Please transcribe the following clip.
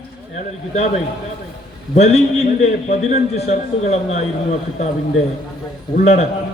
അയാളൊരു കിതാബ് വലിയിന്റെ 15 ഷർത്തുകളെന്നായിരുന്നു ആ കിതാബിന്റെ ഉള്ളടക്കം.